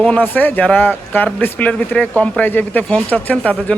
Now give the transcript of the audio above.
Phone আছে, যারা curve ডিসপ্লের ভিতরে কম প্রাইজের ভিতরে ফোন চাচ্ছেন তাদের জন্য।